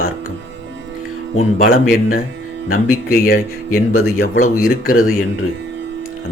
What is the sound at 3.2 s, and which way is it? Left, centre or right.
Speech, left.